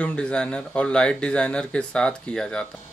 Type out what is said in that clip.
Designer और light designer के साथ किया जाता है।